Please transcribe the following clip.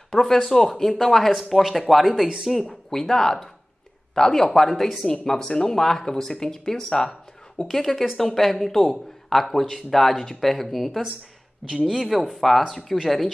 Professor, então a resposta é 45? Cuidado. Tá ali, ó, 45, mas você não marca, você tem que pensar. O que que a questão perguntou? A quantidade de perguntas de nível fácil que o gerente